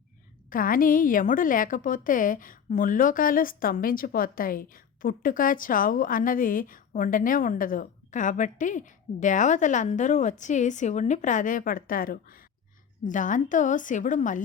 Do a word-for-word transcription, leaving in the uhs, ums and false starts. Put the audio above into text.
కానీ యముడు లేకపోతే ముల్లోకాలు స్తంభించిపోతాయి. పుట్టుక చావు అన్నది ఉండనే ఉండదు. కాబట్టి దేవతలందరూ వచ్చి శివుణ్ణి ప్రాధేయపడతారు. దాంతో శివుడు మళ్ళీ.